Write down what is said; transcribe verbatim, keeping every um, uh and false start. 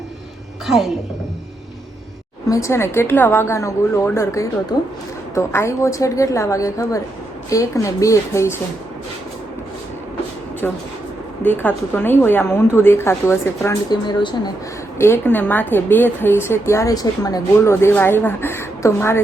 ખાઈ લઈ. મેં છે ને કેટલા વાગ્યાનો ગોલો ઓર્ડર કર્યો હતો, તો આવ્યો છે કેટલા વાગે ખબર? એક ને બે થઈ છે. જો દેખાતું તો નહીં હોય, આમ ઊંધું દેખાતું હશે, ફ્રન્ટ કેમેરો છે ને. એક ને માથે બે થઈ છે ત્યારે છે મને ગોલો દેવા આવ્યા, તો મારે.